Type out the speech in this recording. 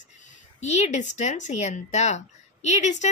ఈ డిస్టెన్స్ ఎంత? ఈ డిస్టెన్స్.